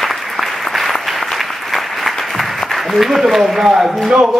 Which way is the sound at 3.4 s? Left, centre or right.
Centre.